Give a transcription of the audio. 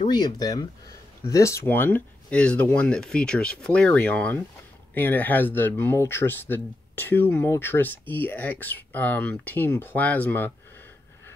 Three of them. This one is the one that features Flareon, and it has the Moltres, the two Moltres EX Team Plasma.